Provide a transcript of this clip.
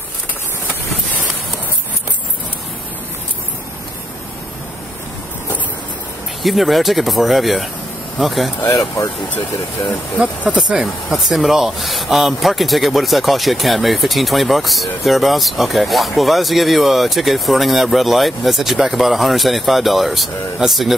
You've never had a ticket before, have you? Okay. I had a parking ticket at Kent. Not the same. Not the same at all. Parking ticket, what does that cost you at Kent? Maybe 15, 20 bucks? Yeah. Thereabouts? Okay. Well, if I was to give you a ticket for running that red light, that sets you back about $175. Right. That's significant.